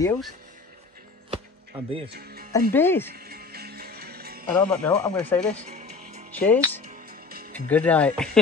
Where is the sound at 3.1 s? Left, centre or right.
Right.